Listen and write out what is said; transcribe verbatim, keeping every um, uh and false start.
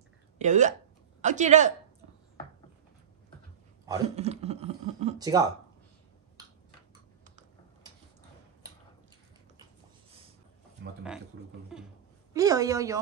いや、うわ、起きる。あれ？違う。待って待って、これこれこれ。いいよいいよいいよ。